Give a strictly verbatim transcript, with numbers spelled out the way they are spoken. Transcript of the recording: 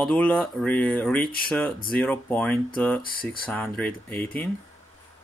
Module re reach zero point six one eight.